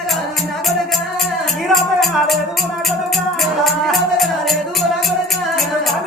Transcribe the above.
నా కొడుకా. నీ రాత కాలేదు నా కొడుకా. నీ రాత కాలేదు నా కొడుకా. నిన్ను.